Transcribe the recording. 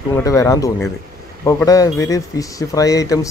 ഇങ്ങോട്ട് വരാൻ തോന്നിയത്. അപ്പോൾ ഇവിടെ ഇവർ fish fry items.